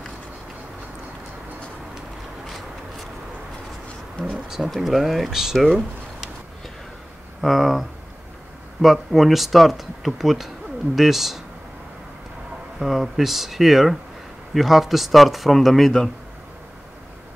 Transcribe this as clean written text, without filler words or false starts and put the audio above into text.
Something like so. But when you start to put this piece here, you have to start from the middle.